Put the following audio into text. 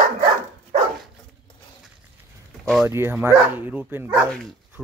और ये हमारी यूरोपियन गर्ल।